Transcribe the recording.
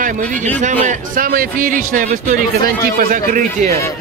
Мы видим самое фееричное в истории Казантипа закрытие.